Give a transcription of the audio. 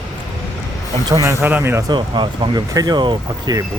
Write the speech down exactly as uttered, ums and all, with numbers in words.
엄청난 사람이라서 아, 방금 캐리어 바퀴에 뭐.